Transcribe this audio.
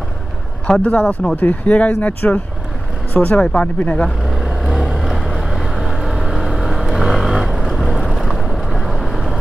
हद ज़्यादा स्नो थी। ये guys natural source है भाई पानी पीने का।